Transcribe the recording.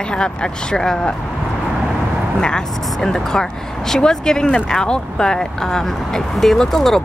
I have extra masks in the car. She was giving them out, but they look a little